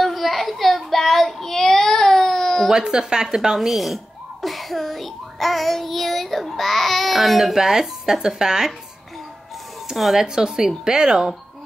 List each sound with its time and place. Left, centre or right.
0.0 s child singing: centre
2.7 s speech: centre
9.9 s speech: centre
10.2 s speech: centre